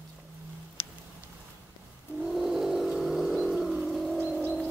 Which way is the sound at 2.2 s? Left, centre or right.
Centre.